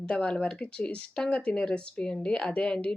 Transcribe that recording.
వాళ్ళ వరకు ఇష్టంగా తినే రెసిపీ అండి. అదే అండి.